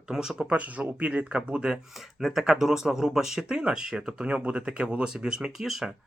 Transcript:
Тому що, по-перше, що у підлітка буде не така доросла груба щетина ще, тобто в нього буде таке волосся більш м'якіше.